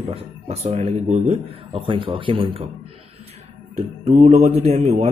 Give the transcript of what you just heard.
পাঁচৰ এনেকৈ গৈ গৈ অসংখ্য, অসীম সংখ্যক। তো টুৰ লগত যদি আমি ওৱান।